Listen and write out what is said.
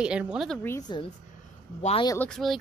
And one of the reasons why it looks really